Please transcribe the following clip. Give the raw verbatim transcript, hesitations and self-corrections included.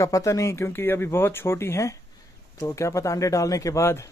का पता नहीं, क्योंकि अभी बहुत छोटी है, तो क्या पता अंडे डालने के बाद।